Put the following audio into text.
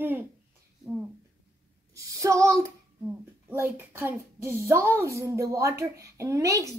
Salt like kind of dissolves in the water and makes